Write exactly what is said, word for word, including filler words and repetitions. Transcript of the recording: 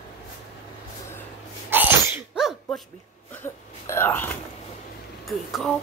Oh, watch me. Good call.